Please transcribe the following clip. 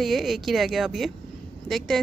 ये एक ही रह गया अब, ये देखते हैं।